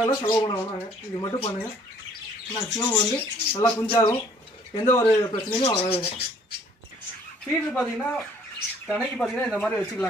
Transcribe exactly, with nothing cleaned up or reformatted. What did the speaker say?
செலவு பண்ண வேணாங்க, இது மட்டும் பண்ணுங்கள். மேக்ஸிமம் வந்து நல்லா குஞ்சாகும், எந்த ஒரு பிரச்சனையுமே வராதுங்க. ஃபீடர் பார்த்தீங்கன்னா தனைக்கு பார்த்தீங்கன்னா இந்த மாதிரி வச்சுக்கலாம்.